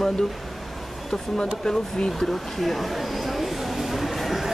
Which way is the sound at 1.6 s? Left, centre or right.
Centre.